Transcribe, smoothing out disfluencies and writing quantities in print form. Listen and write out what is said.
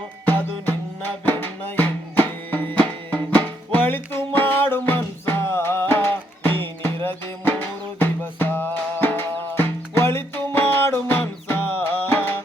ಅದು ನಿನ್ನ ಬೆನ್ನ ಹಿಂದೆ. ಒಳಿತು ಮಾಡು ಮನ್ಸ, ನೀನಿರದೆ 3 ದಿವಸ. ಒಳಿತು ಮಾಡು ಮನ್ಸ.